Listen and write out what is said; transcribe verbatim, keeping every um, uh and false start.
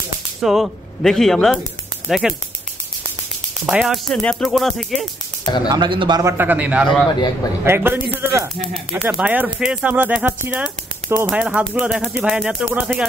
So দেখি আমরা, দেখেন ভাইয়া আসছে নেত্রকোনা থেকে। আমরা কিন্তু বারবার টাকা নেই না, আর একবারই নিচে দাদা। আচ্ছা, ভাইয়ার ফেস আমরা দেখাচ্ছি না, তো ভাইয়ার হাতগুলো দেখাচ্ছি। ভাইয়া নেত্রকোনা থেকে।